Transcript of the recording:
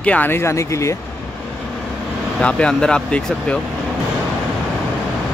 के आने जाने के लिए। यहाँ पे अंदर आप देख सकते हो।